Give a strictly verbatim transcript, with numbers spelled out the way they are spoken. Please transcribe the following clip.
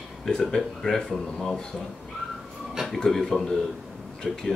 There's a bad breath from the mouth. Huh? It could be from the trachea.